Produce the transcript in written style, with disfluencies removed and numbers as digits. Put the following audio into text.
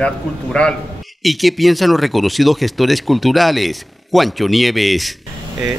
Cultural. ¿Y qué piensan los reconocidos gestores culturales? Juancho Nieves.